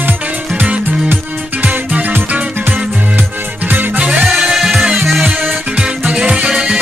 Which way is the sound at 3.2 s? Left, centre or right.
Right.